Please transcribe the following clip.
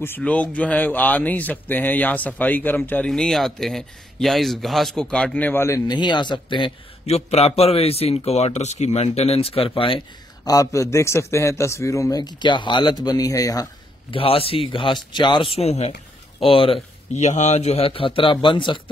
कुछ लोग जो हैं आ नहीं सकते हैं, यहाँ सफाई कर्मचारी नहीं आते हैं, या इस घास को काटने वाले नहीं आ सकते हैं जो प्रॉपर वे से इन क्वार्टर्स की मेंटेनेंस कर पाएं। आप देख सकते हैं तस्वीरों में कि क्या हालत बनी है, यहाँ घास ही घास चारसू है और यहाँ जो है खतरा बन सकता।